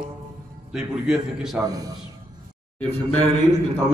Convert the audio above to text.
του Υπουργείου Εθνικής Άμυνας. Η εφημέρη και τα